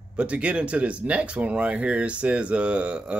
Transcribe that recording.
But to get into this next one right here, it says